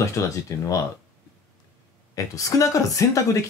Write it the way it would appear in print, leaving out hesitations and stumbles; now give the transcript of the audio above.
の人たちっていうのは、少なからず選択でき